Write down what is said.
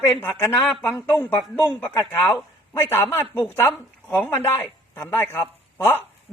เป็นผักคะน้ากวางตุ้งผักบุ้งผักกาดขาว ไม่สามารถปลูกซ้ำของมันได้ทำได้ครับ เพราะ